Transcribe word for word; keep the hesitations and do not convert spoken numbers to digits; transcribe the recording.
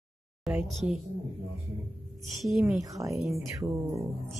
کی چی می‌خوای این تو؟